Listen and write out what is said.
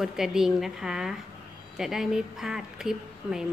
กดกระดิ่งนะคะ จะได้ไม่พลาดคลิปใหม่ๆ